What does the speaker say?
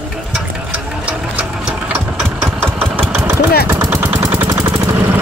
Xuống nè.